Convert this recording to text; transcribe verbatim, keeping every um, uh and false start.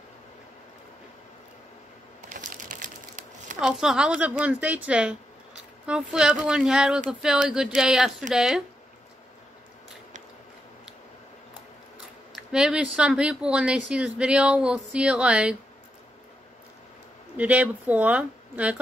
Also, how was everyone's day today? Hopefully everyone had like a fairly good day yesterday. Maybe some people, when they see this video, will see it like the day before. Like,